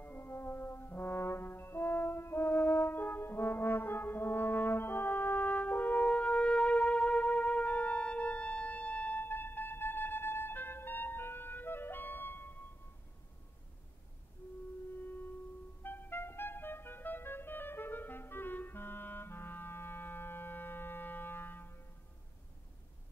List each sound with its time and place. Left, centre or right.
0.0 s brass instrument: left
6.0 s music: centre
9.2 s music: left
15.8 s music: left